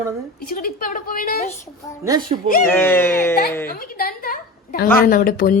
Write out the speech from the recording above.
ഇച്ചുകൂടി ഇപ്പൊ എവിടെ പോവേണ്? അമ്മയ്ക്ക് ഡൺ. അങ്ങനെ നമ്മുടെ പൊന്നു.